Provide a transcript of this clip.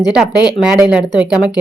செஞ்சுட்டு அப்படியே மேடையில் எடுத்து வைக்காம.